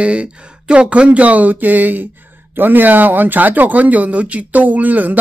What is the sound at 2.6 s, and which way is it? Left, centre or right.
Speech, right.